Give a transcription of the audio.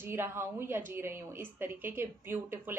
जी रहा हूँ या जी रही हूँ। इस तरीके के ब्यूटीफुल।